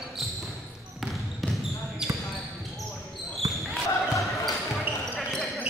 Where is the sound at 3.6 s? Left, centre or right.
Centre.